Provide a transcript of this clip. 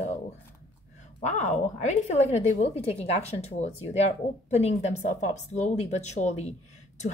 So, wow, I really feel like they will be taking action towards you. They are opening themselves up slowly but surely to